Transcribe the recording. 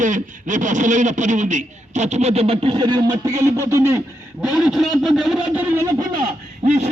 రేపు అసలైన పని ఉంది. చచ్చిపోతే మట్టి శరీరం మట్టికి వెళ్ళిపోతుంది. దేవుడి ఇచ్చిన ఆత్మ దేవుడి రాజ్యానికి వెళ్ళకుండా ఈ.